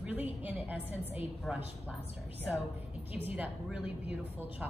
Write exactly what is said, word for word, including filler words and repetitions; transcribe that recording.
Really, in essence, a brush plaster. Yeah. So it gives you that really beautiful chalk.